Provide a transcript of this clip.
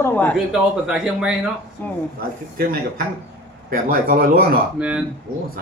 คือเก่าภาษาเชียงใหม่เนาะ เชียงใหม่กับ 1,800 900 โลเนาะ แม่น โอ้